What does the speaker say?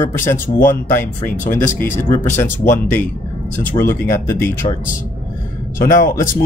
Represents one time frame. So in this case, it represents one day since we're looking at the day charts. So now let's move.